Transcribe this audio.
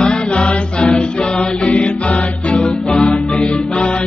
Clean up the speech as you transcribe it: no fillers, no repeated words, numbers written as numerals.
Sa' xch'ool li qaYuwa'.